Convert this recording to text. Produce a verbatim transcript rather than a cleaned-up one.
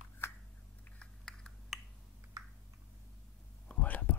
Voilà pour